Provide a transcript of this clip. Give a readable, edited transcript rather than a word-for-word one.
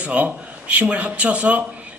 힘을 합쳐서.